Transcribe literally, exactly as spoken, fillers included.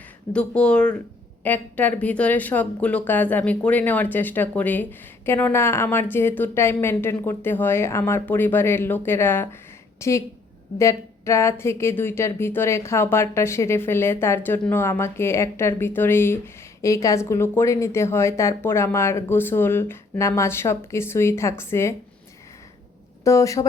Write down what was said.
দুপুর একটার ভিতরে সবগুলো কাজ আমি করে নেওয়ার চেষ্টা করি, কেননা আমার যেহেতু টাইম মেনটেন করতে হয়, আমার পরিবারের লোকেরা ঠিক দেড়টা থেকে দুইটার ভিতরে খাবারটা সেরে ফেলে, তার জন্য আমাকে একটার ভিতরেই এই কাজগুলো করে নিতে হয়। তারপর আমার গোসল, নামাজ সব কিছুই থাকছে। তো সবাই।